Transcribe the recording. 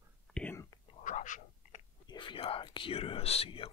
in Russian. If you are curious, you